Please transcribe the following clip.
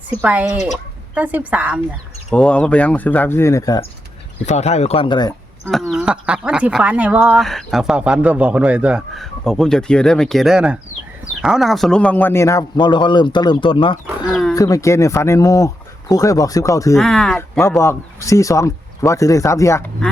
สิไปตั้ง13จ้ะ โอ้เอามาไปยัง13 14เนี่ยก็สิฟ้าวท้ายไปก่อนก็ได้ อ๋อมันสิฝันให้บ่ เอาฟ้าฝันตัวบอกคนไว้ตัวบอกผมจะทีไว้เด้อไม่เกเด้อนะเอานะครับสรุปวางวันนี้นะครับมอเลยเขาเริ่มต้นเนาะคือไม่เกเนี่ยฝันเห็นหมู่ผู้เคยบอก19ถือ มาบอก42ว่าถือเลข3เทีย